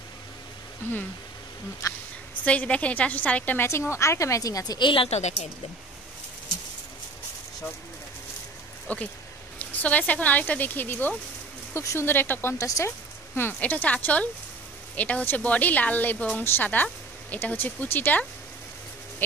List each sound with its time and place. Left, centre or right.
1.8 s speech: left
2.4 s a woman's voice: centre
3.9 s speech: left
4.7 s speech: left
8.8 s speech: centre
11.7 s speech: left
12.5 s speech: left
13.3 s speech: left